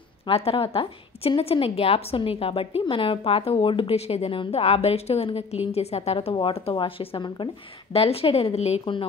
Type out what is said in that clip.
ఆ తర్వాత చిన్న చిన్న గ్యాప్స్ ఉన్నాయి కాబట్టి మన పాత ఓల్డ్ బ్రష్ ఏదైనా ఉందో ఆ బ్రష్తో కనుక క్లీన్ చేసి ఆ తర్వాత వాటర్తో వాష్ చేసామనుకోండి, డల్ షేడ్ అనేది లేకుండా.